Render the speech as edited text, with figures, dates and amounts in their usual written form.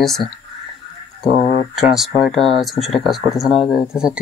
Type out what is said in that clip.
আছে। তো ট্রান্সফার এটা স্ক্রিনশটে কাজ করতেছে না।